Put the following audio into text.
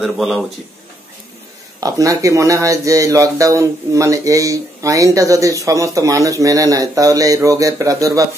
বলা উচিত। আপনার কি মনে হয় যে এই লকডাউন মানে এই আইনটা যদি সমস্ত মানুষ মেনে নেয় তাহলে এই রোগের প্রাদুর্ভাব?